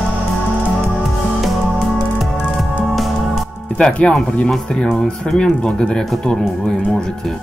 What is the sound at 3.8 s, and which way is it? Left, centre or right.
Speech, centre.